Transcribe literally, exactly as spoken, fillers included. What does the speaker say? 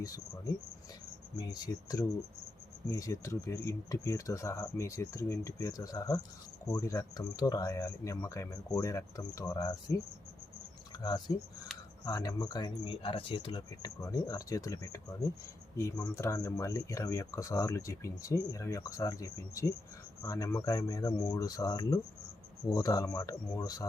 తీసుకొని మీ శత్రువు మీ శత్రువు పేరు ఇంటి పేరుతో సహా మీ శత్రువు ఇంటి పేరుతో సహా కోడి రక్తంతో రాయాలి. నిమ్మకాయ మీద కోడి రక్తంతో రాసి రాసి ఆ నిమ్మకాయని మీ అరచేతిలో పెట్టుకొని అరచేతిలో పెట్టుకొని ఈ మంత్రాన్ని మళ్ళీ ఇరవై ఒక్కసార్లు జపించి ఇరవై ఒక్కసార్లు జపించి ఆ నిమ్మకాయ మీద మూడు సార్లు ఊదాలన్నమాట. మూడు సార్లు.